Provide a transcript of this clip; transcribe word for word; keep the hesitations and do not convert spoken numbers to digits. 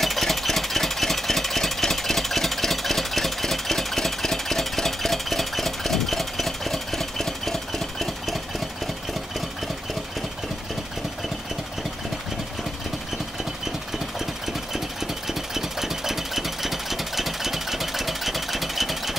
(no speech)